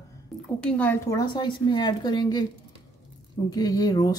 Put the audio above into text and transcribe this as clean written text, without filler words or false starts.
Cooking oil थोड़ा सा इसमें ऐड करेंगे क्योंकि ये रोस्ट।